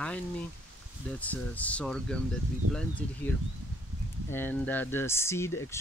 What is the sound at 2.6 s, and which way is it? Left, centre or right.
Speech, right.